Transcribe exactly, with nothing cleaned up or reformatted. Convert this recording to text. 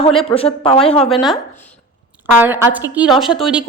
হলে প্রসাদ পাওয়াই হবে না। আর আজকে কি রসা তৈরি।